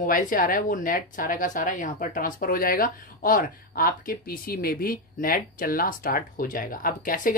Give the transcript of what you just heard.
Mobile से आ रहा है वो नेट सारा का सारा यहाँ पर ट्रांसफर हो जाएगा और आपके पीसी में भी नेट चलना स्टार्ट हो जाएगा। अब कैसे